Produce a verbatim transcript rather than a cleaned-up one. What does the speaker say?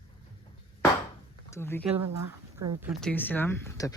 তো বিকেলবেলা প্রাইভেট পড়তে গেছিলাম, তো।